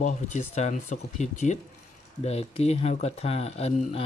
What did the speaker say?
ស់វិទ្យាស្ថានសុខភាពជាតិ ដែលគេហៅកាត់ថា